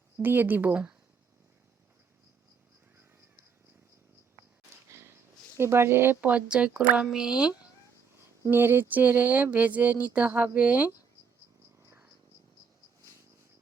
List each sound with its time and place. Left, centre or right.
0.2 s speech: right
5.5 s speech: right
6.3 s speech: centre
8.4 s speech: right